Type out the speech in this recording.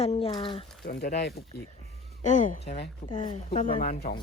กันยา จนจะได้ปลูกอีก เออ ใช่ไหมทุก ได้ ทุกประมาณ 2